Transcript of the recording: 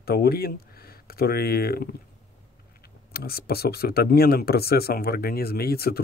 Таурин, который способствует обменным процессам в организме, и